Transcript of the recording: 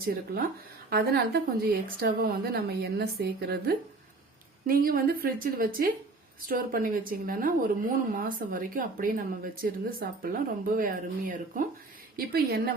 வச்சிருக்கலாம். அதனால தான் கொஞ்சம் எக்ஸ்ட்ராவாக வந்து நம்ம எண்ணெய் சேர்க்கறது. நீங்கள் வந்து ஃப்ரிட்ஜில் வச்சு ஸ்டோர் பண்ணி வச்சிங்கன்னா ஒரு 3 மாதம் வரைக்கும் அப்படியே நம்ம வச்சிருந்து சாப்பிடலாம். ரொம்பவே அருமையாக இருக்கும். இப்போ எண்ணெய்.